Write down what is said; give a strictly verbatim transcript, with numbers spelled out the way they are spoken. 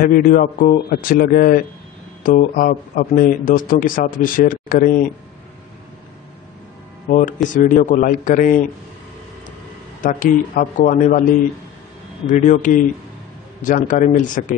यह वीडियो आपको अच्छी लगे तो आप अपने दोस्तों के साथ भी शेयर करें और इस वीडियो को लाइक करें ताकि आपको आने वाली वीडियो की जानकारी मिल सके।